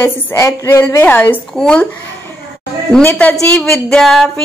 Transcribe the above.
At Railway High School, Netaji Vidya.